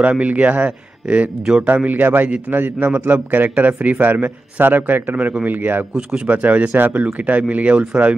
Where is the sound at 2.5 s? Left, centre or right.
Right.